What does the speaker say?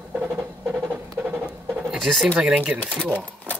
It just seems like it ain't getting fuel.